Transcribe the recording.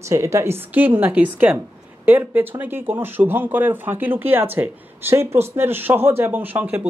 এটা স্কিম নাকি স্ক্যাম? এর পেছনে কি কোনো শুভঙ্করের ফাঁকি লুকিয়ে আছে? সেই প্রশ্নের সহজ এবং সংক্ষেপ।